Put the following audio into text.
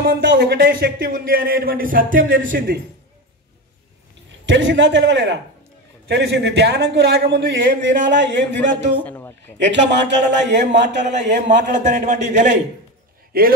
అంతా ఒకటే శక్తి ఉంది అనేటువంటి సత్యం తెలిసింది. తెలిసిందా తెలవలేదా? తెలిసింది. ధ్యానంకు రాకముందు ఏం తినాలా, ఏం తినద్దు, ఎట్లా మాట్లాడాలా, ఏం మాట్లాడాలా, ఏం మాట్లాడద్దు అనేటువంటి తెలియ. ఏదో.